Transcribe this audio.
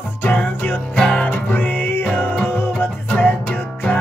A chance you try to free you, but you said you try.